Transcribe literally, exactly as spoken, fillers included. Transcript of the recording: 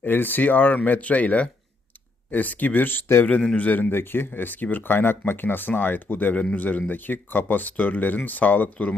L C R metre ile eski bir devrenin üzerindeki, eski bir kaynak makinesine ait bu devrenin üzerindeki kapasitörlerin sağlık durumu.